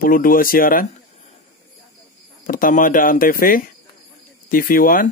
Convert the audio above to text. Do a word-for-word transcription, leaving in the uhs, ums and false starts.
Puluh dua siaran. Pertama ada A N T V, T V One.